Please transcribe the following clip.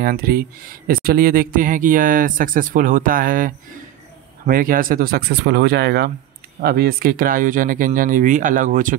3। इस चलिए देखते हैं कि यह सक्सेसफुल होता है। मेरे ख्याल से तो सक्सेसफुल हो जाएगा। अभी इसके क्रायोजेनिक इंजन भी अलग हो चुके।